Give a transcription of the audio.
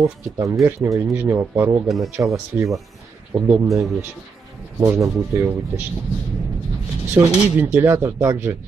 Там верхнего и нижнего порога начала слива. Удобная вещь. Можно будет ее вытащить. Все, и вентилятор также.